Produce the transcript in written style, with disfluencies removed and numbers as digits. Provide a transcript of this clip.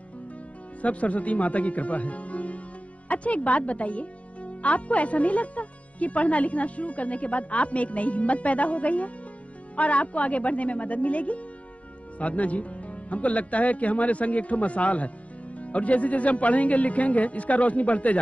सब सरस्वती माता की कृपा है। अच्छा, एक बात बताइए, आपको ऐसा नहीं लगता कि पढ़ना लिखना शुरू करने के बाद आप में एक नई हिम्मत पैदा हो गई है और आपको आगे बढ़ने में मदद मिलेगी? साधना जी, हमको लगता है कि हमारे संग एक ठो मसाल है और जैसे जैसे हम पढ़ेंगे लिखेंगे इसका रोशनी बढ़ते जाएगा।